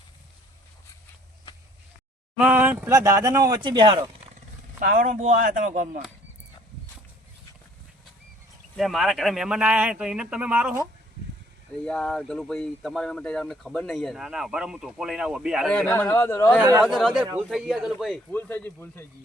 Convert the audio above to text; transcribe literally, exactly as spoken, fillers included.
પણ પેલા દાદાના વચ્ચે બિહારો પાવડો બહુ આવે તમારા ગામમાં. એટલે મારા ઘરે મહેમાન આયા હે તો એને તમે મારો હો. અરે યાર ગલુભાઈ, તમારે મહેમાન યાર અમને ખબર નહીં યાર. ના ના, ઉભા રહો, હું ટોકો લઈને આવું અભી હાલ. અરે મહેમાન, રવા દો, રવા દો, અરે રવા દે, રવા દે, ભૂલ થઈ ગઈ યાર ગલુભાઈ. ભૂલ થઈ ગઈ, ભૂલ થઈ ગઈ.